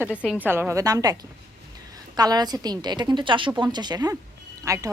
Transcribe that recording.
সাথে সেম সালোয়ার হবে, দামটা কি? কালার আছে তিনটা, এটা কিন্তু 450-এর। হ্যাঁ, আরেকটা।